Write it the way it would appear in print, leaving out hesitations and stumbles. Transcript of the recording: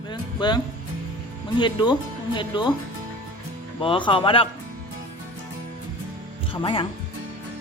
เบิ่งเบิ่ง มึงเฮ็ดดู มึงเฮ็ดดู บ่เข้ามาดอก เข้ามาหยัง